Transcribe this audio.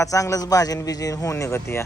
चांगलंच भाजीन बिजीन होऊन निघत या.